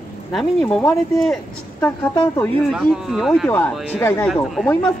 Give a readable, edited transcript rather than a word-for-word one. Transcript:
波に揉まれて散った方という事実においては違いないと思います。